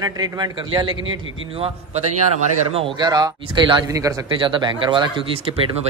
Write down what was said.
Treatment कर लिया लेकिन ये ठीक ही नहीं हुआ। पता नहीं यार हमारे घर में हो क्या रहा। इसका इलाज भी नहीं कर सकते ज्यादा भयंकर वाला, क्योंकि इसके पेट में।